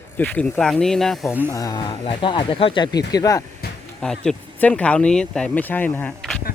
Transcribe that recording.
จุดกึ่งกลางนี้นะผมหลายท่านอาจจะเข้าใจผิดคิดว่า จุดเส้นขาวนี้แต่ไม่ใช่นะฮะ